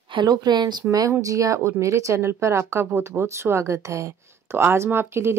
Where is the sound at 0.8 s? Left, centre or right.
Centre.